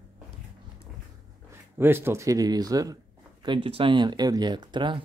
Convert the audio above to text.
Вестел телевизор, кондиционер электро.